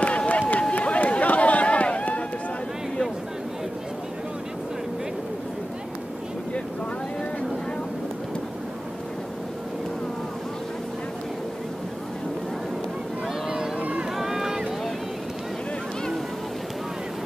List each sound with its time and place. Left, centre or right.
0.3 s run: left
13.7 s a sound: right
14.1 s boat: centre